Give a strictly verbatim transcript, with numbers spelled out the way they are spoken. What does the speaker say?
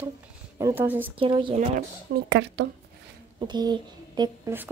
Entonces quiero llenar mi cartón de, de los